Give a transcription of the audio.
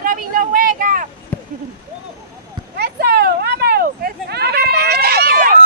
David no juega. ¡Eso! ¡Vamos! ¡Vamos!